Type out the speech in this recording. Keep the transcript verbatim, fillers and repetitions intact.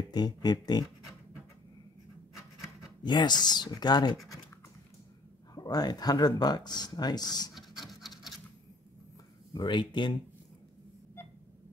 fifty, fifty. Yes, we got it. All right, hundred bucks. Nice. Number eighteen.